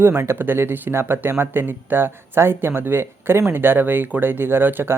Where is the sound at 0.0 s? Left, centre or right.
Right.